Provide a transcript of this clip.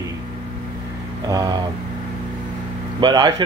But I should